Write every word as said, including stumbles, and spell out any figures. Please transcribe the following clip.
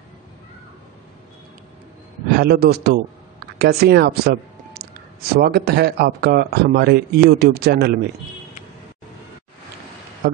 Hello दोस्तों, कैसे हैं आप सब। स्वागत है आपका हमारे यूट्यूब चैनल में।